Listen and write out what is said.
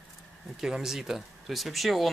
у керамзита. То есть вообще он